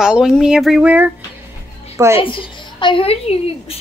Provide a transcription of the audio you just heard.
Following me everywhere, but I heard you.